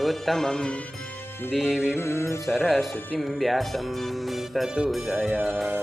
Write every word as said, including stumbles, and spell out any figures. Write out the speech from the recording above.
उत्तमं देवीं सरस्वतीं व्यासं ततो जय।